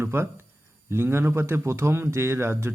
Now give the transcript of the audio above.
লিঙ্গানুপাতে প্রথম যে রাজ্য।